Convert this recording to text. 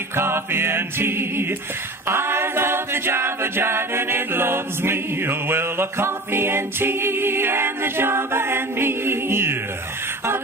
Coffee and tea. I love the Java Jive and it loves me. Oh, well, a coffee and tea and the Java and me. Yeah.